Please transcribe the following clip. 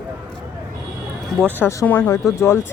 বর্ষার সময় হয়তো জল।